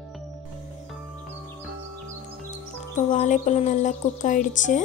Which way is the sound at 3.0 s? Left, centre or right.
Left.